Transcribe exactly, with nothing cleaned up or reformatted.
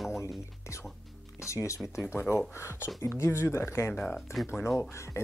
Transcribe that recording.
Only this one. It's U S B three point oh, so it gives you that kind of three point oh. And